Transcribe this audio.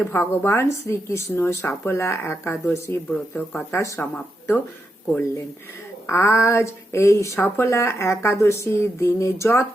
ভগবান শ্রীকৃষ্ণ সফলা একাদশী ব্রত কথা সমাপ্ত করলেন। আজ এই সফলা একাদশীর দিনে যত